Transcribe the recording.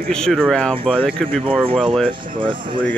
You can shoot around, but it could be more well lit. But what are you